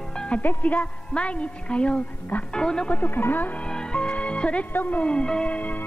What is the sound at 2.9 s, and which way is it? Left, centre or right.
Speech, left.